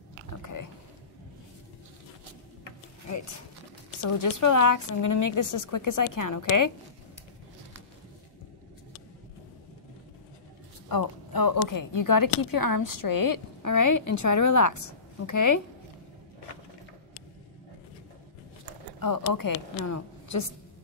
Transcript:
Okay. All right. So just relax. I'm going to make this as quick as I can, okay? Oh, okay. You got to keep your arm straight, all right? And try to relax, okay? Oh, okay. No, no. Just.